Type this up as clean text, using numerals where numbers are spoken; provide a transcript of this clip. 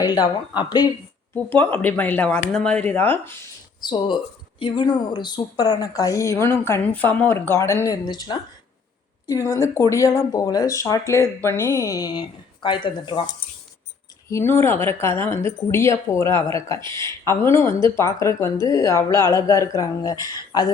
மைல்டாகும், அப்படியே பூப்போம், அப்படியே மைல்டாகும், அந்த மாதிரி தான். ஸோ இவனும் ஒரு சூப்பரான காய். இவனும் கன்ஃபார்மாக ஒரு கார்டன் இருந்துச்சுன்னா, இவன் வந்து கொடியெல்லாம் போகலை, ஷார்ட்லேயே இது பண்ணி காய் தந்துட்டுருக்கான். இன்னொரு அவரைக்காய் தான் வந்து கொடியாக போகிற அவரைக்காய். அவனும் வந்து பார்க்குறதுக்கு வந்து அவ்வளோ அழகாக இருக்கிறாங்க. அது.